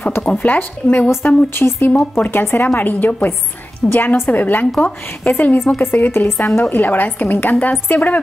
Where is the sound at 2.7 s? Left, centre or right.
Left.